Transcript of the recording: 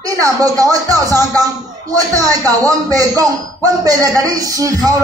你若无共我斗相共，我转来共阮爸讲，阮爸来共你生头。